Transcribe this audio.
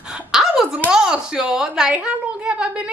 I was lost, y'all. Like, how long have I been